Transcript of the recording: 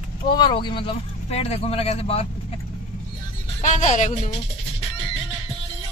Over होगी मतलब। पेट देखो मेरा कैसे बाहर। कहाँ जा रहा है गुन्नू?